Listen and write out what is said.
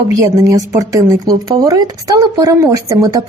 Об'єднання «Спортивний клуб Фаворит» стали переможцями та